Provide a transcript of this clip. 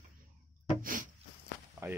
I